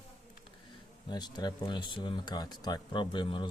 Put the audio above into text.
Значить, треба повністю вимикати. Так, пробуємо.